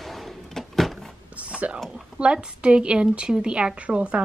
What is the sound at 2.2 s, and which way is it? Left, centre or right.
A woman's voice, right.